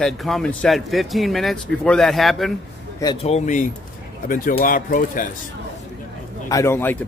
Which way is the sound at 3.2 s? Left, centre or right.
Left.